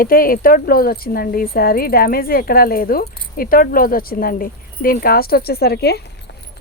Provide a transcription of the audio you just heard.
అయితే without blouse వచ్చిందండి ఈ శారీ. డ్యామేజ్ ఎక్కడా లేదు, వితౌట్ బ్లౌజ్ వచ్చిందండి. దీని కాస్ట్ వచ్చేసరికి